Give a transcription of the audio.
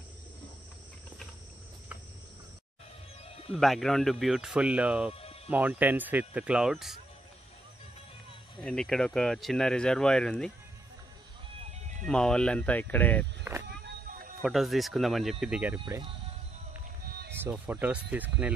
Background beautiful mountains with clouds. And ఇక్కడ ఒక చిన్న రిజర్వాయర్ ఉంది. మా వాళ్ళంతా ఇక్కడే ఫొటోస్ తీసుకుందామని చెప్పి దిగారు ఇప్పుడే. సో ఫొటోస్ తీసుకునే.